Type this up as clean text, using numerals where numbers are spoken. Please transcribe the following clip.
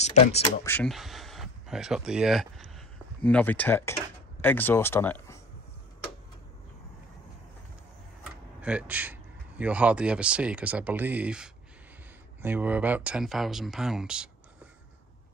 Expensive option. It's got the Novitec exhaust on it, which you'll hardly ever see because I believe they were about £10,000.